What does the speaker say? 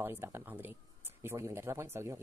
Qualities about them on the date before you even get to that point, so you don't.